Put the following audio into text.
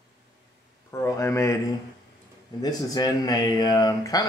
Pearl M80, and this is in a kind